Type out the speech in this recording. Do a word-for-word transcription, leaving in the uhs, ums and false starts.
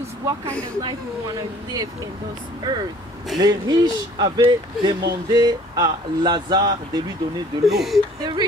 What kind of life you want to live in this earth. Les riches avaient demandé à Lazare de lui donner de l'eau. The rich.